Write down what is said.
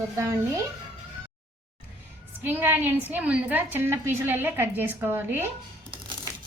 చూద్దామండి. స్ప్రింగ్ ఆనియన్స్ని ముందుగా చిన్న పీసులల్లే కట్ చేసుకోవాలి.